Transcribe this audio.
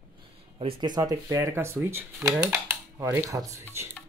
और इसके साथ एक पैर का स्विच ये है और एक हाथ स्विच।